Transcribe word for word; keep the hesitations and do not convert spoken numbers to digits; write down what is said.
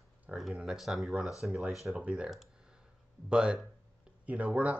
Or, you know, next time you run a simulation, it'll be there. But, you know, we're not.